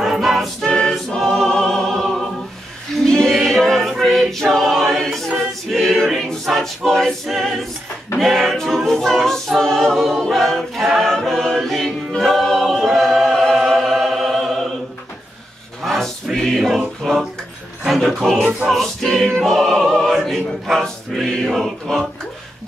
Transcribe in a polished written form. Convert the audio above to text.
Masters all. The earth rejoices, hearing such voices, ne'er to for so well caroling Noel. Past 3 o'clock, and a cold frosty morning, past 3 o'clock.